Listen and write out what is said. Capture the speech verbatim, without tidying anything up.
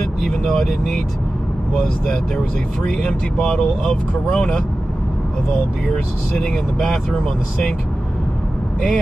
Even though I didn't eat, was that there was a free empty bottle of Corona, of all beers, sitting in the bathroom on the sink.